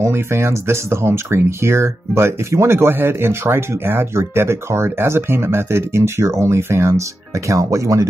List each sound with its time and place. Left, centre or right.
0.0 s speech: right